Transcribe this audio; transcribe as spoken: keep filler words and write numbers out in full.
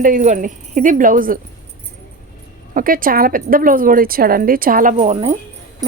ఇదిగోండి, ఇది blouse. Okay, చాలా పెద్ద బ్లౌజ్ కూడా ఇచ్చాడండి. చాలా బాగున్నాయి.